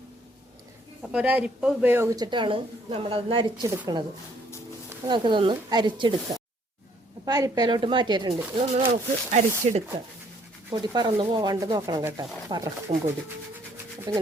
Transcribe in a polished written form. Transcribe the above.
അപ്പോൾ ഒരു അരിപ്പ ഉപയോഗിച്ചിട്ടാണ് നമ്മളതൊന്ന് അരിച്ചെടുക്കണത്. അപ്പോൾ നമുക്കിതൊന്ന് അരിച്ചെടുക്കാം. അപ്പോൾ അരിപ്പയിലോട്ട് മാറ്റിയിട്ടുണ്ട്. ഇതൊന്ന് നമുക്ക് അരിച്ചെടുക്കാം. പൊടി പറന്ന് പോവാണ്ട് നോക്കണം കേട്ടോ, പറക്കും പൊടി. അപ്പം ഇങ്ങനെ.